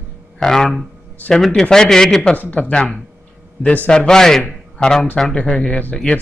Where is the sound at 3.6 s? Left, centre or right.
Left.